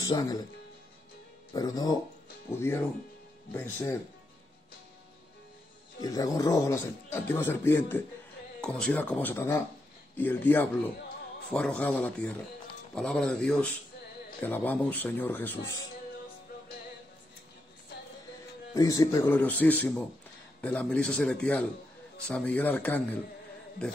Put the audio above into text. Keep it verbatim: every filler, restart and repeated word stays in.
Ángeles, pero no pudieron vencer. Y el dragón rojo, la antigua serpiente, conocida como Satanás y el diablo, fue arrojado a la tierra. Palabra de Dios, te alabamos, Señor Jesús. Príncipe gloriosísimo de la milicia celestial, San Miguel Arcángel,